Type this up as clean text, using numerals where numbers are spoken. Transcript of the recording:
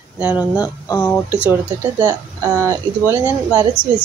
ഞാനൊന്ന് ഒട്ടിച്ചു കൊടുത്തിട്ട് ഇതുപോലെ ഞാൻ വരച്ച് വെച്ച്.